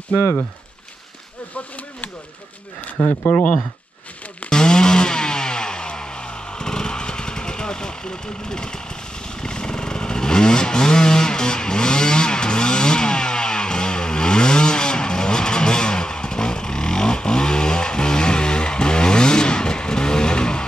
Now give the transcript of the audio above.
Neuve. Elle est pas tombée mon gars, elle est pas tombée. Elle est pas loin. Attends, attends, c'est la pause.